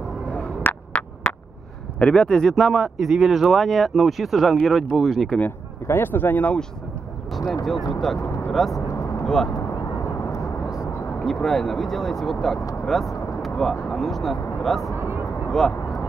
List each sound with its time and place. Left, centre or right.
1.0 s a sound: centre
2.0 s speech: centre
2.5 s speech: centre
5.4 s speech: left
7.9 s speech: centre
8.8 s vehicle: left
9.2 s speech: centre
9.6 s vehicle: left
11.2 s speech: centre
15.0 s vehicle: right
15.5 s speech: centre